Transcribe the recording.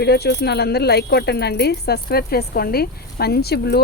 Video చూసిన వాళ్ళందరూ like కొట్టండి అండి, సబ్స్క్రైబ్ చేసుకోండి. మంచి బ్లూ.